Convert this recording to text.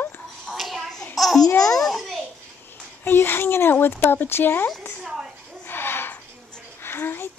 Yeah? Are you hanging out with Bubba Jet? Hi.